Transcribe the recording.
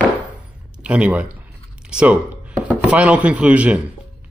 Anyway, so final conclusion.